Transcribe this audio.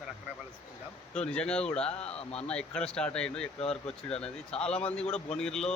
అక్కడ కలుసుకుందాం. సో నిజంగా కూడా మా అన్న ఎక్కడ స్టార్ట్ అయ్యిండు, ఎక్కడ వరకు వచ్చిండు అనేది చాలా మంది కూడా భువనగిరిలో.